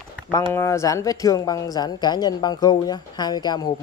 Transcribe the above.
Băng dán vết thương, băng dán cá nhân, băng khâu nhá, 20k một hộp.